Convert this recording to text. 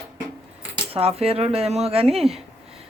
సాఫ్ట్వేర్లు ఏమో కానీ.